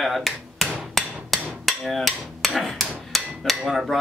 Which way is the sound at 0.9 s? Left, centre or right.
Centre.